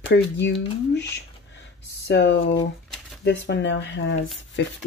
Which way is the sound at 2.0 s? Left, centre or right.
Left.